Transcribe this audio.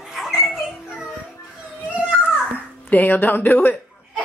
Daniel, don't do it.